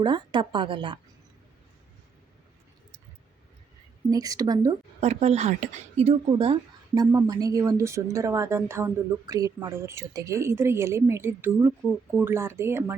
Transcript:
ಕೂಡ ತಪ್ಪಾಗಲ್ಲ. ನೆಕ್ಸ್ಟ್ ಬಂದು ಪರ್ಪಲ್ ಹಾರ್ಟ್. ಇದು ಕೂಡ ನಮ್ಮ ಮನೆಗೆ ಒಂದು ಸುಂದರವಾದಂಥ ಒಂದು ಲುಕ್ ಕ್ರಿಯೇಟ್ ಮಾಡೋದ್ರ ಜೊತೆಗೆ ಇದರ ಎಲೆ ಮೇಲೆ ಧೂಳು ಕೂಡಲಾರ್ದೆ.